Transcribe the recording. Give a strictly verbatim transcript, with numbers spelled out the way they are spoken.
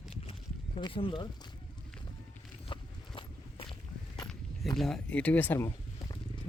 খুবই সুন্দর। এগুলা ইউটিউবে ছাড়বো।